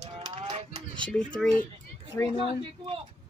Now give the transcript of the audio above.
Should be 3, 3 and 1.